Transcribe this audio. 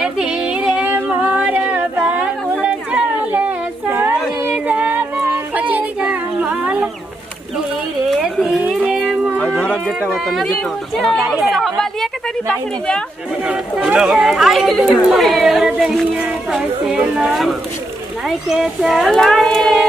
धीरे मोर बाबुल चले सही दादा के जमाल धीरे धीरे मोर धरा गेटा तने गेटा सहबालिया के तनी पकड़ी जा। दहिया कैसे नहीं के चलाए।